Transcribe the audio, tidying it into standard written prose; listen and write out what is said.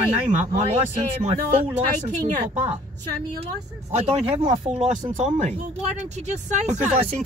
My name up, my license, my full license will pop up. Show me your license. I don't have my full license on me. Well, why don't you just say so? Because I sent